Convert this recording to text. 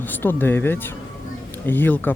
109. Гілка.